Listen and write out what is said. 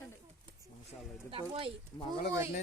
മാഷാ അല്ലാ. ഇതിപ്പോ മകള് വരുന്ന.